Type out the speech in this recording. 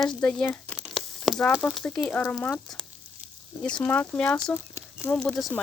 Теж дає запах такий, аромат і смак м'ясу, тому буде смачно.